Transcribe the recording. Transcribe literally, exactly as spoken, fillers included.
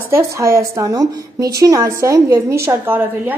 Ստեղծ Հայաստանում, Միջին Ասիայում և մի շարք արևելյան։